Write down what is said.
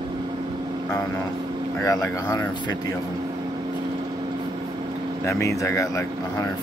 I don't know. I got like 150 of them. That means I got like 150.